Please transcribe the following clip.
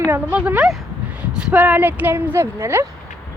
O zaman süper aletlerimize binelim.